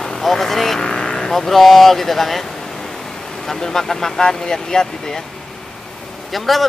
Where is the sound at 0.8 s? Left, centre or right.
Left.